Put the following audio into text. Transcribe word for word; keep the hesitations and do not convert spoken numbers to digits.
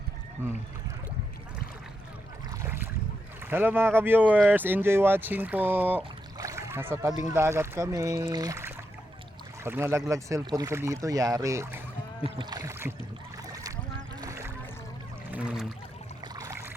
Hmm. Hello mga ka-viewers, enjoy watching po. Nasa tabing dagat kami. Pag nalaglag cellphone ko dito, yari. Mm.